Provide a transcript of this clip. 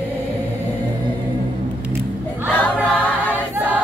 And I'll rise.